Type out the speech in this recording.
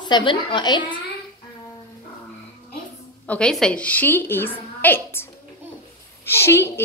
7 or 8? Okay, say she is 8. She.